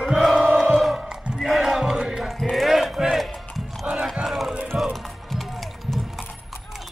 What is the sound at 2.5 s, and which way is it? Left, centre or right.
Clip-clop, centre.